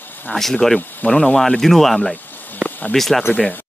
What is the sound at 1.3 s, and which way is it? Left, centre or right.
Speech, centre.